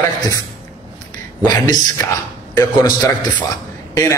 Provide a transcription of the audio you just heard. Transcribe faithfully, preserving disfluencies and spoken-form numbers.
Wax dhiska ah ee constructive ah.